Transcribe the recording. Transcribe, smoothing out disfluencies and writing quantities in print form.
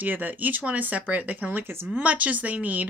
that each one is separate. They can lick as much as they need.